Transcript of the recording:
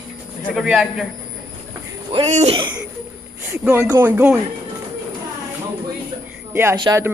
It's like a reactor. What is it? Going, going, going. Yeah, shout out to.